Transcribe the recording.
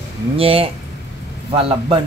Nhẹ và là bền.